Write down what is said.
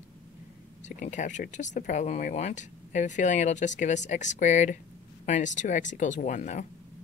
So we can capture just the problem we want. I have a feeling it'll just give us x squared minus 2x equals 1, though.